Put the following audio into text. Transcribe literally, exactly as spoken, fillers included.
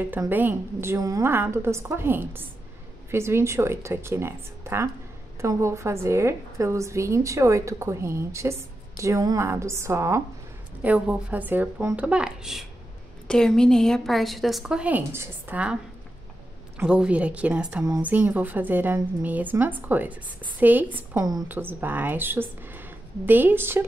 Também de um lado das correntes. Fiz vinte e oito aqui nessa, tá? Então, vou fazer pelos vinte e oito correntes de um lado só, eu vou fazer ponto baixo. Terminei a parte das correntes, tá? Vou vir aqui nesta mãozinha e vou fazer as mesmas coisas. Seis pontos baixos deste